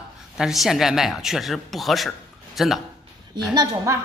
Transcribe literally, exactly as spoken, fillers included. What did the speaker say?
但是现在卖啊，确实不合适，真的。咦，那中吧。